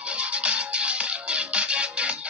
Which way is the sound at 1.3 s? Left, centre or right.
Right.